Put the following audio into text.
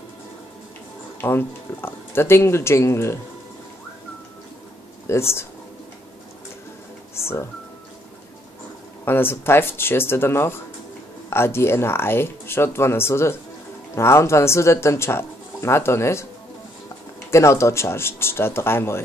Und der Dingle Jingle. Jetzt. So. Wenn er so pfeift, schießt er danach. Ah, die NRI schaut, wenn er so tut. Na, und wenn er so tut, dann chargt. Na, da nicht. Genau, da chargt er dreimal.